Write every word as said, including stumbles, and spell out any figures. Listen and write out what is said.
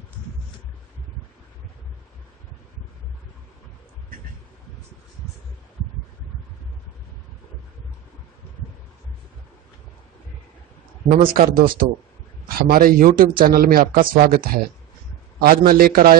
नमस्कार दोस्तों, हमारे यूट्यूब चैनल में आपका स्वागत है। आज मैं लेकर आया।